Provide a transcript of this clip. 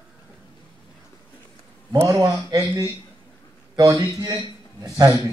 Morwa en ni tho nitie, Nyasaye.